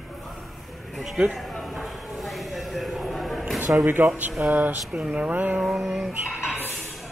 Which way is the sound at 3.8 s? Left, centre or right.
Right.